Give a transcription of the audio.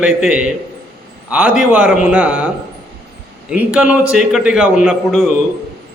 అయితే ఆదివారమున ఇంకనూ చీకటిగా ఉన్నప్పుడు.